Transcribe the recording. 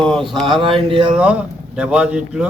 Sahara ఇండియాలో డిపాజిట్లు.